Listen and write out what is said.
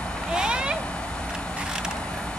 And.